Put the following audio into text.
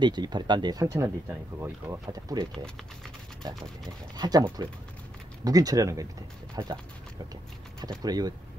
데 있죠. 이파리 딴 데 상처난 데 있잖아요. 그거 이거 살짝 뿌려 이렇게. 자, 이렇게 살짝만 뿌려. 무균 처리하는 거예요. 밑에 살짝 이렇게 살짝 뿌려. 이거.